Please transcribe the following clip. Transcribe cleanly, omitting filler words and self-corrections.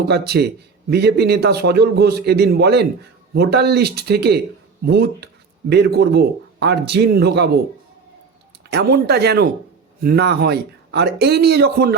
ঢোকাচ্ছে। BJP নেতা সজল ঘোষ এদিন বলেন, ভোটার লিস্ট থেকে ভূত বের করব আর জিন ঢোকাবো, এমনটা যেন না হয়। আর এই নিয়ে যখন